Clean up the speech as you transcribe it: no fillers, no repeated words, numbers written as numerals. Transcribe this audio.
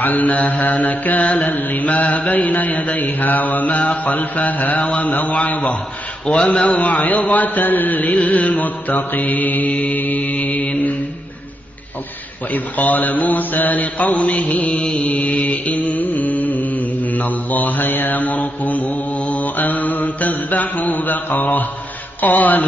جعلناها نكالا لما بين يديها وما خلفها وموعظة للمتقين. وإذ قال موسى لقومه إن الله يأمركم أن تذبحوا بقرة. قالوا.